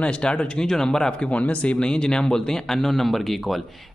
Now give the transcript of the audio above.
Start हो चुकी हैं जो नंबर आपके फ़ोन में सेव नहीं है, जिन्हें हम बोलते हैं अननोन नंबर की कॉल।